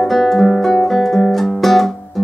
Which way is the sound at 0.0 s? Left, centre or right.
Centre.